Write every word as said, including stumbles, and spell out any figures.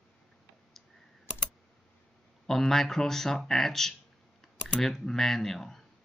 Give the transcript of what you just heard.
On Microsoft Edge, click Menu.